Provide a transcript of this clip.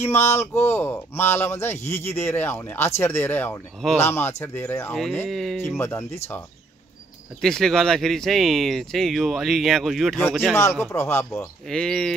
तिमालको मालामा चाहिँ हिगी धेरै आउने, अक्षर धेरै आउने, लामा अक्षर धेरै आउने किंवदन्ती छ। त्यसले गर्दाखेरि चाहिँ यो अलि यहाँको यो ठाउँको तिमालको प्रभाव भयो। ए।